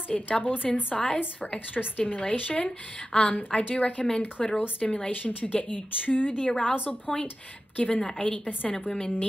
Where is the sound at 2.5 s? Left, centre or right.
Left.